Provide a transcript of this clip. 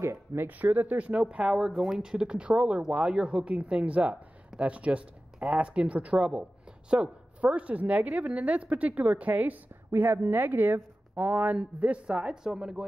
it. Make sure that there's no power going to the controller while you're hooking things up. That's just asking for trouble. So first is negative, and in this particular case, we have negative on this side. So I'm going to go